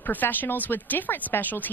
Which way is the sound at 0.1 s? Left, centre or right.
Left.